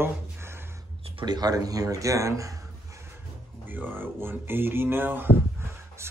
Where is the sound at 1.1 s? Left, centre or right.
Right.